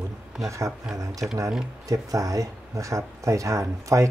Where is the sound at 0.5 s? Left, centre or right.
Right.